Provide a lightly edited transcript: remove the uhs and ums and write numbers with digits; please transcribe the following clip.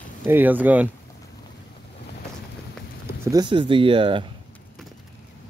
Hey, how's it going? So this is the